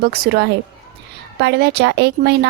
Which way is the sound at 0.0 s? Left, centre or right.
Right.